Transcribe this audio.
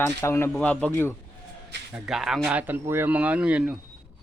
Taon na bumabagyo. Nag-aangatan po yung mga ano yan. Oh.